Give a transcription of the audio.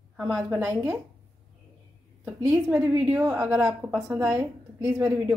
हम आज बनाएंगे। तो प्लीज़ मेरी वीडियो अगर आपको पसंद आए तो प्लीज़ मेरी वीडियो।